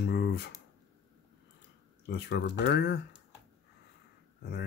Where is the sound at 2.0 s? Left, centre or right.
Left.